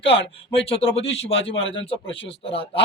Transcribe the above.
ठिकाण म्हणजे छत्रपती शिवाजी महाराजांचं प्रशस्त राहत.